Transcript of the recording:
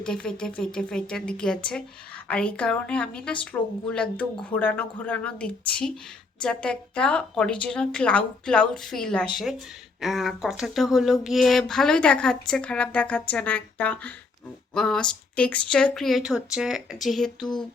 ফেটে ফেটে ফেটে ফেটে গেছে। আর এই কারণে আমি না স্ট্রোকগুলো একদম ঘোরানো ঘোরানো দিচ্ছি, যাতে একটা original cloud cloud feel আসে। কথাটা হলো গিয়ে ভালোই দেখাচ্ছে, খারাপ দেখাচ্ছে না, একটা টেক্সচার ক্রিয়েট হচ্ছে যেহেতু।